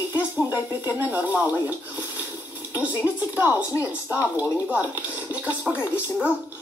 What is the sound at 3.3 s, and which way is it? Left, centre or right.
Speech, right.